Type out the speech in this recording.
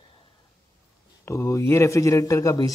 तो ये रेफ्रिजरेटर का बेसिक।